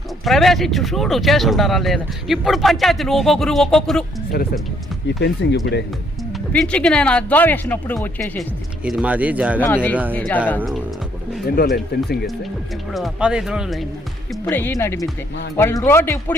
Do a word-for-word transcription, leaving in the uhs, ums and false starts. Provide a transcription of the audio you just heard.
ప్రవేశించి చూడు, చేసుండారా లేదా. ఇప్పుడు పంచాయతీలు ఒక్కొక్కరు ఒక్కొక్కరు. సరే సరే, ఈ ఫెన్సింగ్ ఇప్పుడు వేసింది? పింఛకి నేను అద్దా వేసినప్పుడు వచ్చేసేసి. ఇది మాది జాగా. మీరు మాది ఈ జాగా. ఎన్ని రోజులు అయింది ఫెన్సింగ్ వేస్తే? ఇప్పుడు పదహైదు రోజులు అయింది. ఇప్పుడే ఈ నడిమిద్దే వాళ్ళు రోడ్డు ఎప్పుడు.